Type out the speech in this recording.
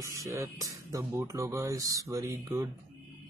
Shit, the bootloader is very good.